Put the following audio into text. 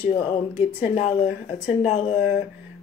You'll get a $10.